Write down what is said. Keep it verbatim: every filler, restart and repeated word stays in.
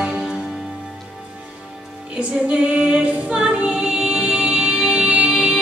Isn't it funny?